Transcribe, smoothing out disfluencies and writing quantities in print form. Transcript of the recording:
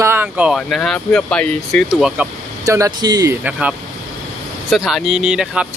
ล่างก่อนนะฮะเพื่อไปซื้อตั๋วกับเจ้าหน้าที่นะครับ สถานีนี้นะครับ